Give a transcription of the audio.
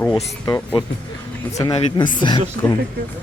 Просто, от, ну, це навіть не секонд.